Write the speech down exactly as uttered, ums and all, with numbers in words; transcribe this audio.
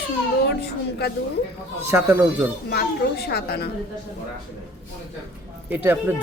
সুন্দর ঝুমকা দুল। সাত আনা ওজন। মাত্র সাত আনা। এটা আপনার।